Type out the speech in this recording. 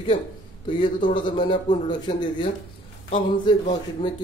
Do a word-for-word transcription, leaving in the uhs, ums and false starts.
ठीक है, तो ये तो थोड़ा सा मैंने आपको इंट्रोडक्शन दे दिया। अब हमसे वर्कशीट में।